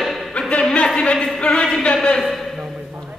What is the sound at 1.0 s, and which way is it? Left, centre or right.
Speech, left.